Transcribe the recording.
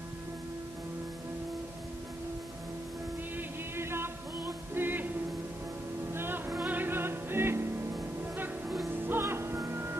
Ayez la bonté de relever ce coussin.